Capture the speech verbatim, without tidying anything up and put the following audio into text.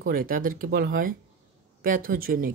করে তাদেরকে বলা হয় প্যাথোজেনিক।